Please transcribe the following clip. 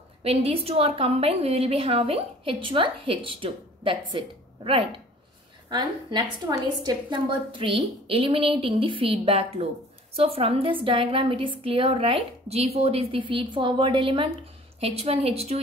When these two are combined, we will be having H1, H2. That's it, right? And next one is step number 3, eliminating the feedback loop. So from this diagram, it is clear, right? G4 is the feedforward element, H1, H2